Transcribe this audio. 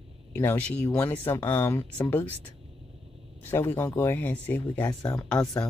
You know, she wanted some boost. So we're gonna go ahead and see if we got some. Also,